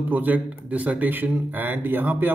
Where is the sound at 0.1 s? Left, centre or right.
Right.